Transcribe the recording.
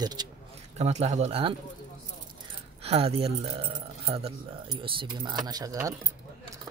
الدرج. كما تلاحظوا الآن هذا ال USB معنا شغال.